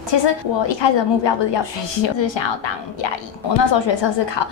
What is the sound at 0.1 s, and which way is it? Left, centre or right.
A woman's voice, left.